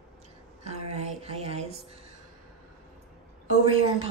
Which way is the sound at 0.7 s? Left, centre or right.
Right.